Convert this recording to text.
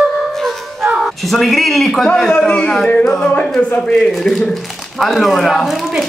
Ci sono i grilli qua dentro. Non lo dire, non lo voglio sapere. Allora. Dovevo mettere.